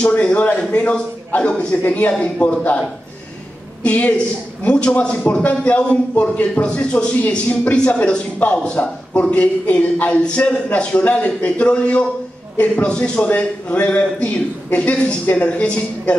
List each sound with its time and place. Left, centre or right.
0.2 s a man's voice: left
3.8 s a man's voice: left
7.2 s speech: left
7.7 s a man's voice: left